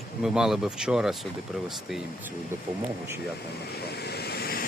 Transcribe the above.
Ми мали би вчора сюди привезти їм цю допомогу, чи як воно що.